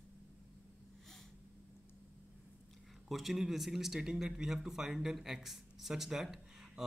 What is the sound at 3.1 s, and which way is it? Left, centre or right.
A man's voice, centre.